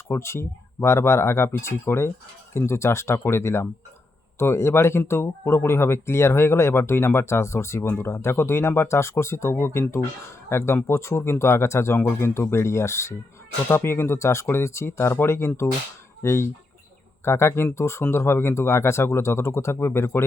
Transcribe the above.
করছি, বারবার আগা পিছি করে কিন্তু চাষটা করে দিলাম। তো এবারে কিন্তু পুরোপুরিভাবে ক্লিয়ার হয়ে গেল। এবার 2 নাম্বার চাষ ধরছি বন্ধুরা। দেখো 2 নাম্বার চাষ করছি, তবুও কিন্তু একদম প্রচুর কিন্তু আগাছা জঙ্গল কিন্তু বেরিয়ে আসছে, তথাপিও কিন্তু চাষ করে দিচ্ছি। তারপরে কিন্তু এই কাকা কিন্তু সুন্দরভাবে কিন্তু আগাছাগুলো যতটুকু থাকবে বের করে।